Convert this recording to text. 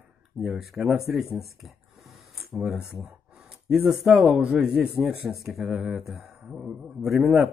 Девочка, она в Сретенске выросла. И застала уже здесь, в Нерчинске, когда это времена.